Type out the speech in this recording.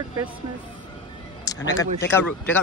Christmas. And they got